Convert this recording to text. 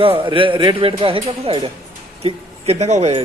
का rate wait का है क्या कुछ आइडिया कि कितने का होगा ये?